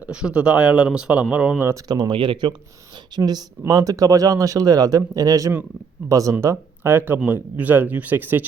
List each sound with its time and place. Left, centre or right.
0.0 s speech: centre
1.9 s speech: right
3.2 s speech: right
6.4 s speech: right